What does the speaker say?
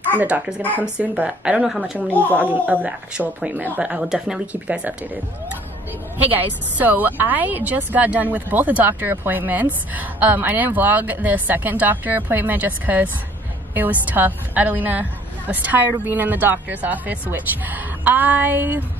And the doctor's gonna come soon, but I don't know how much I'm gonna be vlogging of the actual appointment, but I will definitely keep you guys updated. Hey guys, so I just got done with both the doctor appointments. I didn't vlog the second doctor appointment just because it was tough. Adelina was tired of being in the doctor's office, which I